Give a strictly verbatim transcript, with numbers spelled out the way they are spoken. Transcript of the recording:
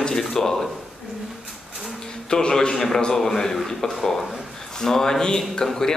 Интеллектуалы, тоже очень образованные люди, подкованные, но они конкурентны.